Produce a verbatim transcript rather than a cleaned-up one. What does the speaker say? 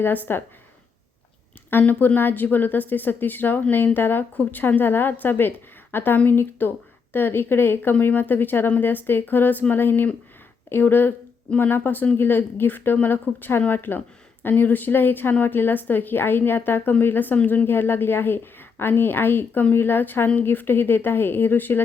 असतात. अन्नपूर्णा आजी बोलत असते, सतीशराव, नयनतारा, खूप छान झाला आजचा बेत, आता आम्ही निघतो. तर इकडे कमळी माता विचारामध्ये असते, खरंच मला हिने एवढं मनापासून गेलं गिफ्ट, मला खूप छान वाटलं. आणि ऋषीलाही छान वाटलेलं असतं की आईने आता कमळीला समजून घ्यायला लागली आहे आणि आई कमळीला छान गिफ्टही देत आहे हे ऋषीला.